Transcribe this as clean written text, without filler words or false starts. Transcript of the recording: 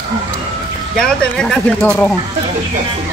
Ya no tenés Basta que rojo.